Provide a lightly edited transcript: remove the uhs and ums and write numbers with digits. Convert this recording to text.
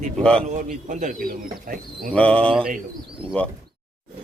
Overbridge 15 kilometre થાય. હું તમને લઈ લઉં. વાહ.